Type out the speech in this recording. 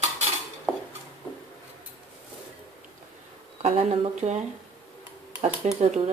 काला नमक जो है हस्बे ज़रूरत।